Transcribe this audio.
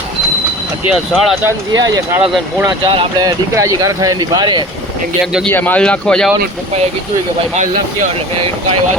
અત્યારે 3:30 થયા છે, 3:30, 3:45. આપણે દીકરાજી કારખાનાની બારે, કેમ કે એક જગ્યાએ માલ નાખવા જવાનું. પપ્પાએ કીધું કે ભાઈ, માલ નાખી, એટલે મેં કીધું કાંઈ વાંધો.